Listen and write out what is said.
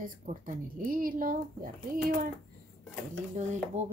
Cortan el hilo de arriba, el hilo del bobín.